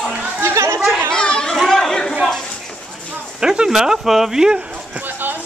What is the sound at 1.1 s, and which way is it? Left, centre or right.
Children playing, centre.